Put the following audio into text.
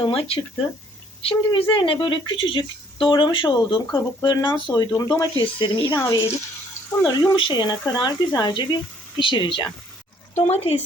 Çıktı. Şimdi üzerine böyle küçücük doğramış olduğum, kabuklarından soyduğum domateslerimi ilave edip bunları yumuşayana kadar güzelce bir pişireceğim. Domates.